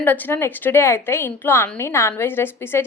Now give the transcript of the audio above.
వచ్చిన next day అయితే ఇంట్లో అన్ని నాన్ వెజ్ రెసిపీసే.